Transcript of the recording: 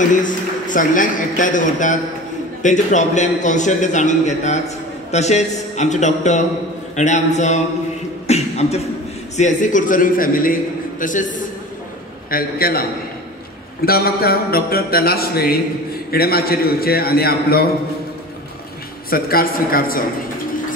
मनीस सगल्यांक एकठांय दवरतात, तेंचे प्रॉब्लेम कौशल्य जाणून घेतात. तशेंच आमचे डॉक्टर आनी आमचे CSC Curchorem फॅमिलीक तशेंच हेल्प केला. आतां म्हाका डॉक्टर तलाश वेळीप हेणें माचयेर येवचें आनी आपलो सत्कार स्विकारचो.